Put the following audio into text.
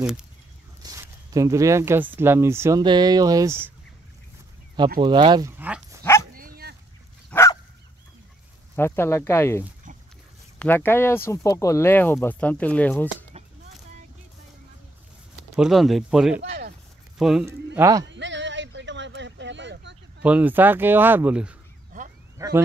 Tendrían que, la misión de ellos es apodar hasta la calle. La calle es un poco lejos, bastante lejos. ¿Por dónde? Por donde están aquellos árboles.